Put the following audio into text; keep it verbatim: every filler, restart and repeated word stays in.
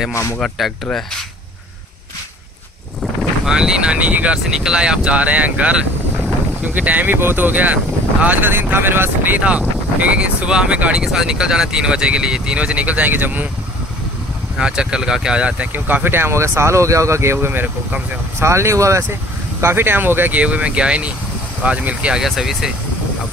मामू का ट्रैक्टर है। फाइनली नानी के घर से निकल आए, आप जा रहे हैं घर, क्योंकि टाइम भी बहुत हो गया। आज का दिन था मेरे पास फ्री था, क्योंकि सुबह हमें गाड़ी के साथ निकल जाना तीन बजे के लिए। तीन बजे निकल जाएंगे जम्मू, यहाँ चक्कर लगा के आ जाते हैं, क्योंकि काफ़ी टाइम हो गया, साल हो गया होगा गए हुए मेरे को, कम से कम साल नहीं हुआ वैसे, काफ़ी टाइम हो गया गए हुए, मैं गया ही नहीं। तो आज मिल के आ गया सभी से। अब।